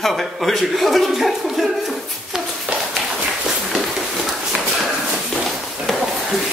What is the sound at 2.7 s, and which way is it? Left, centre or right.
Tap, right.